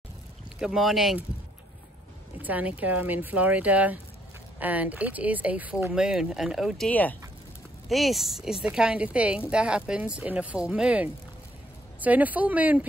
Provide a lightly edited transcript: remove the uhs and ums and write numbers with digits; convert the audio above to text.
Good morning. It's Annika. I'm in Florida and it is a full moon, and oh dear, this is the kind of thing that happens in a full moon. So in a full moon,